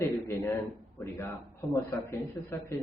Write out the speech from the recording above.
대륙에는 우리가 호모사피엔스 사피엔스.